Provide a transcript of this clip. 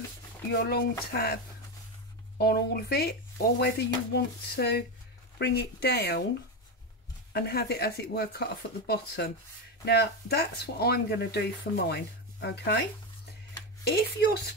Your long tab on all of it, or whether you want to bring it down and have it, as it were, cut off at the bottom. Now that's what I'm going to do for mine, okay? If you're